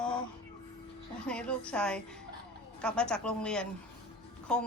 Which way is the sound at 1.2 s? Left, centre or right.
Centre.